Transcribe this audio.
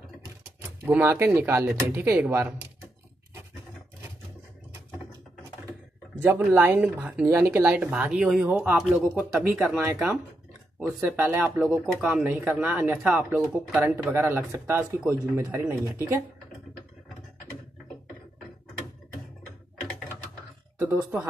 घुमा के निकाल लेते हैं, ठीक है। एक बार जब लाइन यानी कि लाइट भागी हुई हो आप लोगों को तभी करना है काम, उससे पहले आप लोगों को काम नहीं करना है, अन्यथा आप लोगों को करंट वगैरह लग सकता है, उसकी कोई जिम्मेदारी नहीं है, ठीक है। तो दोस्तों।